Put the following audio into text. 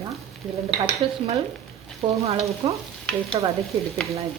இதில் இந்த பச்சை ஸ்மெல் போகும் அளவுக்கும் லேசாக வதக்கி எடுத்துக்கலாம்.